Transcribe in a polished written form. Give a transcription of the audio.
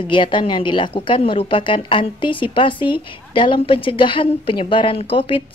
Kegiatan yang dilakukan merupakan antisipasi dalam pencegahan penyebaran COVID-19.